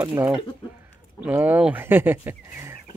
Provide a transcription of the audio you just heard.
Não. Não.